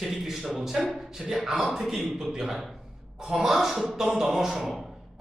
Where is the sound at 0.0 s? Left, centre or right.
Centre.